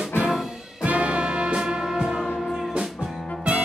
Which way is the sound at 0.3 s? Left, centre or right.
Centre.